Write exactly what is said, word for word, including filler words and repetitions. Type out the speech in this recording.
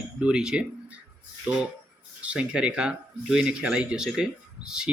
દોરી છે, તો સંખ્યા રેખા જોઈને ખ્યાલ આવી જશે કે સી.